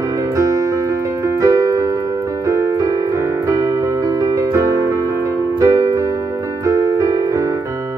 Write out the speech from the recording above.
(no speech)